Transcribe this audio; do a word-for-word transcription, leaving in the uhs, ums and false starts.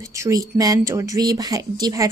treatment or deep, deep.